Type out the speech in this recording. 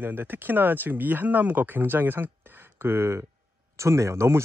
있는데 특히나 지금 이 한 나무가 굉장히 좋네요. 너무.